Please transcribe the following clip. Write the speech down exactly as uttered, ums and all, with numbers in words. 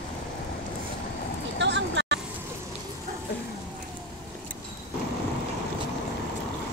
Ito ang